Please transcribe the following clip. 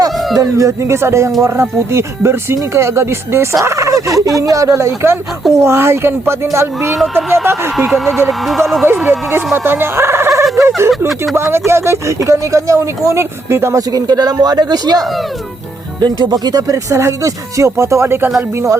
Dan lihat nih guys, ada yang warna putih bersih nih kayak gadis desa. Ini adalah ikan, wah, ikan patin albino ternyata. Ikannya jelek juga loh guys. Lihat nih guys matanya. Guys, lucu banget ya guys. Ikan-ikannya unik-unik. Kita masukin ke dalam wadah guys ya. Dan coba kita periksa lagi guys, siapa tahu ada ikan albino.